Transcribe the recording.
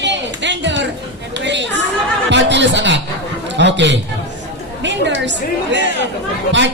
Vendor. Party list angat. Okay. Vendors.